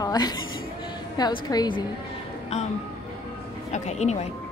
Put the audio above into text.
That was crazy. Okay, anyway.